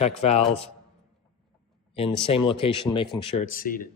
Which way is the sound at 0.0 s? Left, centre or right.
Centre.